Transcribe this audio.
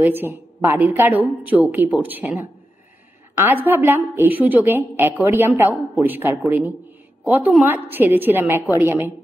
রয়েছে, বাড়ির কারো চোখই পড়ছে না। আজ ভাবলাম এই সুযোগে অ্যাকোয়ারিয়ামটাও পরিষ্কার করে নিই। কত মাছ ছেড়েছিলাম অ্যাকোয়ারিয়ামে।